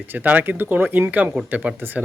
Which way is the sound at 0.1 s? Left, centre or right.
Right.